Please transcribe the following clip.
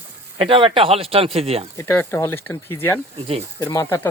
এটাও একটা Holstein Friesian. এটাও একটা হলস্টাইন ফ্রিজিয়ান। জি। এর মাথাটা।